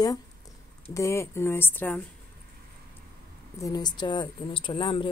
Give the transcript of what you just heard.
De nuestro alambre.